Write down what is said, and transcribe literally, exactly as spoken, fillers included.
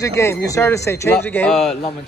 The game. You started to say change the game. Uh, Love.